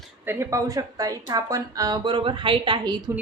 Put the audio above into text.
तर हे पाहू शकता, इथं आपण बरोबर हाईट आहे इथून.